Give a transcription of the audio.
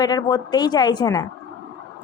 Sweater পরতেই চাইছে না।